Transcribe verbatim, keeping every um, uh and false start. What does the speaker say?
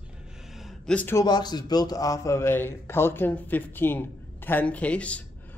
This toolbox is built off of a Pelican fifteen ten case.